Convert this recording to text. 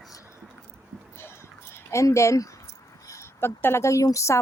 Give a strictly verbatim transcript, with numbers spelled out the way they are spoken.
And then, pag talagang yung summer,